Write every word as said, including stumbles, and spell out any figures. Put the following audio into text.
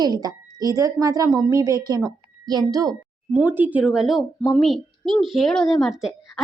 ಕೇಳಿದ. ಇದಕ್ಕೆ ಮಾತ್ರ ಮಮ್ಮಿ ಬೇಕೇನೋ ಎಂದು ಮೂತಿ ತಿರುವಲು, ಮಮ್ಮಿ ನಿಂಗೆ ಹೇಳೋದೇ ಮರ್ತೆ.